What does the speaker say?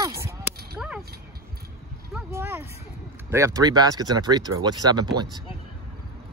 Glass. Not glass. They have 3 baskets and a free throw. What's 7 points?